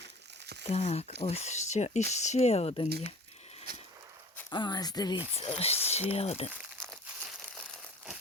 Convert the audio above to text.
Так, ось ще і ще один є. Ось дивіться, ще один.